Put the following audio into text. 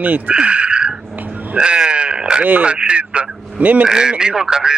Nite. Hakuna shida. Mimi Niko kabisa.